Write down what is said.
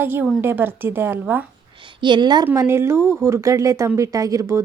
ಉಂಡೆ ಬರ್ತಿದೆ ಅಲ್ವಾ? ಎಲ್ಲರ ಮನೆಯಲ್ಲೂ ಹುರ್ಗಡ್ಲೆ ತಂಬಿಟ್ಟಾಗಿರ್ಬೋದು.